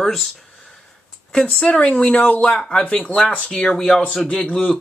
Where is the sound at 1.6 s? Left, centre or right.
Left.